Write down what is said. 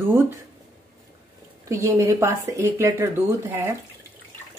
दूध, तो ये मेरे पास 1 लीटर दूध है।